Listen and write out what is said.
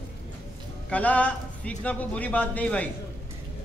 कला सीखना कोई बुरी बात नहीं भाई।